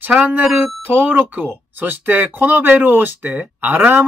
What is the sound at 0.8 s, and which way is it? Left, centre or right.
Speech, right.